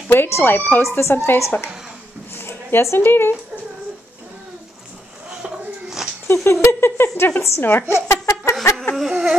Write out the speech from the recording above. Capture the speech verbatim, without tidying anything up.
Wait till I post this on Facebook. Yes, indeedy. Don't snort.